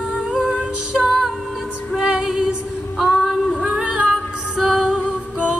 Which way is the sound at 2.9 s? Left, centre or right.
Centre.